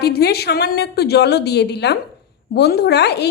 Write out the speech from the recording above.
ধুয়ে সামান্য একটু জলও দিয়ে দিলাম। বন্ধুরা, এই